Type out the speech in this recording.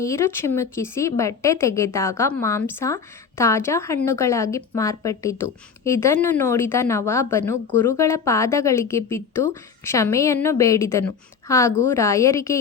ನೀರು ಚಿಮುಕಿಸಿ ಬಟ್ಟೆ ತೆಗೆದಾಗ ಮಾಂಸ ತಾಜಾ ಹಣ್ಣುಗಳಾಗಿ ಮಾರ್ಪಟ್ಟಿತು. ಇದನ್ನು ನೋಡಿದ ನವಾಬನು ಗುರುಗಳ ಪಾದಗಳಿಗೆ ಬಿದ್ದು ಕ್ಷಮೆಯನ್ನು ಬೇಡಿದನು ಹಾಗೂ ರಾಯರಿಗೆ.